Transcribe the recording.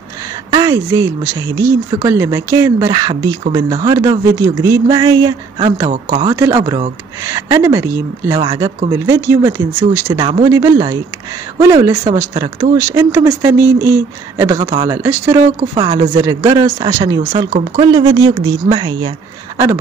أعزائي المشاهدين في كل مكان، برحب بيكم النهاردة في فيديو جديد معايا عن توقعات الأبراج. أنا مريم، لو عجبكم الفيديو ما تنسوش تدعموني باللايك، ولو لسه ما اشتركتوش أنتم مستنيين إيه؟ اضغطوا على الاشتراك وفعلوا زر الجرس عشان يوصلكم كل فيديو جديد معايا. أنا.